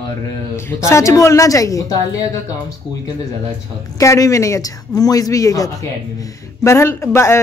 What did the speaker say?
और सच बोलना चाहिए। मुतालिया का काम स्कूल के अंदर ज़्यादा अच्छा होता है, अकेडमी में नहीं अच्छा। मोइज़ भी यही कहता है। अकेडमी में। बहरहाल।